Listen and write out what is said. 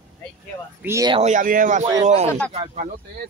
Viejo, ya viejo basurón.